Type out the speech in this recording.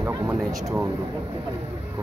Nga 1.5.